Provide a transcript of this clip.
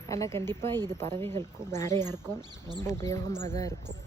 ஆனால் கண்டிப்பாக இது பறவைகளுக்கும் வேறு யாருக்கும் ரொம்ப உபயோகமாக தான் இருக்கும்.